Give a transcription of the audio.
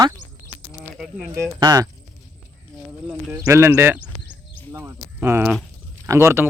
கட்டு நண்டு. வெள்ளண்டு. வெள்ளண்டு. எல்லாம். ஆ, அங்கே ஒருத்தவங்க.